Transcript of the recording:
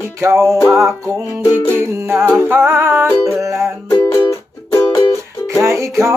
Ikaw akong gikinahanglan, kay ikaw.